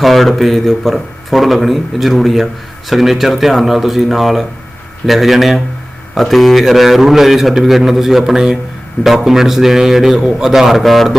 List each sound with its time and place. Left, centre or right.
0.0 s a man's voice: centre